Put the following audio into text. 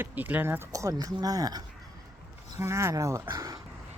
อีกแล้วนะทุกคนข้างหน้า ข้างหน้าเราอะ